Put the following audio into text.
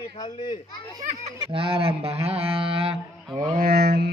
ప్రారంభ. ఓం.